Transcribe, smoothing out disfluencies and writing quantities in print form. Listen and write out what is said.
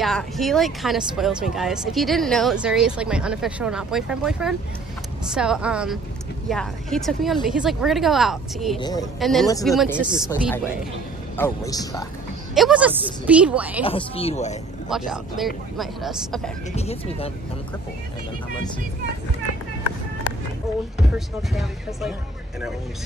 Yeah, he like kind of spoils me, guys. If you didn't know, Zuri is like my unofficial not boyfriend boyfriend. So, yeah, he took me on, he's like, we're gonna go out to eat. And then we went to Speedway. A racetrack. It was a Speedway. A Speedway. Watch out, they might hit us. Okay. If he hits me, then I'm crippled. And then I'm gonna see. Own personal tram because like. Yeah. And our own.